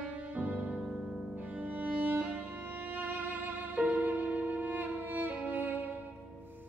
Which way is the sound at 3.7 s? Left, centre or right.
Right.